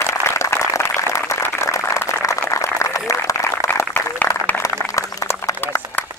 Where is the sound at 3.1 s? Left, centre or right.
Left.